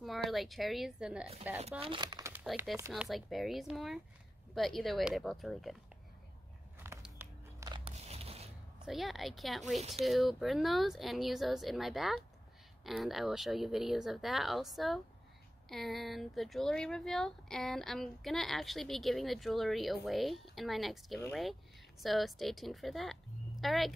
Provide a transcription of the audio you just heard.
More like cherries than the bath bomb. I feel like this smells like berries more, but either way, they're both really good. So yeah, I can't wait to burn those and use those in my bath, and I will show you videos of that also, and the jewelry reveal. And I'm gonna actually be giving the jewelry away in my next giveaway, so stay tuned for that. Alright.